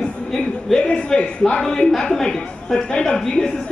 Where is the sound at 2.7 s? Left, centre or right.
Left.